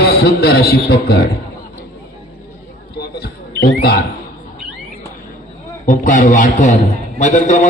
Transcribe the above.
सुंदर अशी पकड. ओंकार, ओंकार वाडकर. मैदान क्रमांक.